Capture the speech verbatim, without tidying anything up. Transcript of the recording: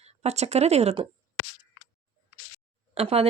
പച്ചക്കറി തീർന്നു. അപ്പോൾ അതിന്.